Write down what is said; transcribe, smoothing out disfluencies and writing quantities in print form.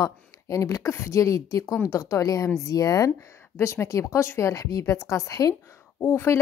يعني بالكف ديال يديكم ضغطوا عليها مزيان باش ما كيبقاوش فيها الحبيبات قاصحين. وفي.